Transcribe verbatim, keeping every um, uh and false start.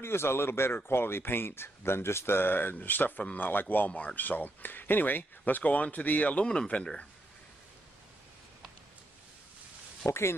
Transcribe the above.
Use a little better quality paint than just uh, stuff from uh, like Walmart. So anyway, let's go on to the aluminum fender. Okay.